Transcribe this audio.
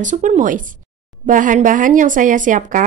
Super moist. Bahan-bahan yang saya siapkan.